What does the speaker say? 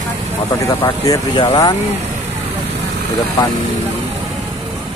Motor kita parkir di jalan di depan.